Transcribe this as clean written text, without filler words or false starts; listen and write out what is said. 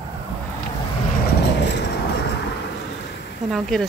And I'll get a